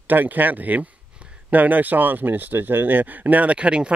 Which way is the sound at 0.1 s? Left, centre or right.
Right.